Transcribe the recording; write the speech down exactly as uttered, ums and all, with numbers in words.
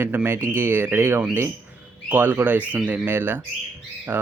మేటింగ్కి రెడీగా ఉంది. కాల్ కూడా ఇస్తుంది మేల్.